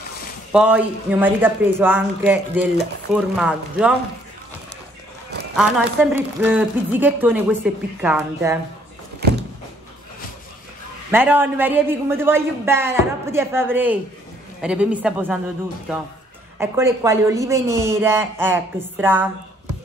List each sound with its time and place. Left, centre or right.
0.5 s a woman's voice: centre
5.6 s a woman's voice: centre
9.2 s vehicle: right
11.1 s a woman's voice: centre
16.5 s a woman's voice: centre